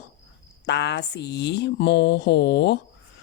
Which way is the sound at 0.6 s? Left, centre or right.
Left.